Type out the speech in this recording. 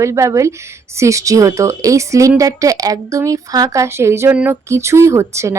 Bubble সৃষ্টি হতো। এই সিলিন্ডারটা একদমই ফাঁকা, সেই জন্য কিছুই হচ্ছে না।